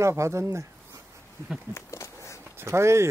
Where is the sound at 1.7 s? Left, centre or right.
Left.